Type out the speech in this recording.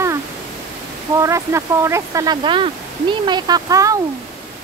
Forest na forest talaga. Ni may kakao.